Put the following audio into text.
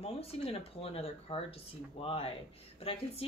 I'm almost even going to pull another card to see why, but I can see.